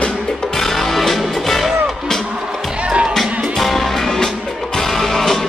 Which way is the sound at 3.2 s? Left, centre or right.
Centre.